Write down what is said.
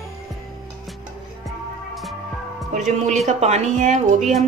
और जो मूली का पानी है वो भी हम